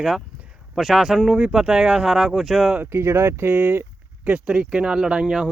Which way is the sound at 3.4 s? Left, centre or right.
Right.